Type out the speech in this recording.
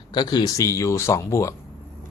ก็คือ Cu 2บวก